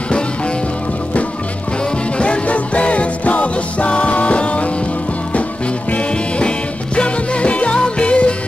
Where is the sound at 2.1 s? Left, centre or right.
Left.